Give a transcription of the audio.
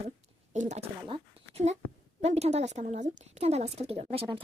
Elim de acıdı valla. Şimdi ben bir tane daha lastik almam lazım. Bir tane daha lastik alıp geliyorum. Arkadaşlar ben bir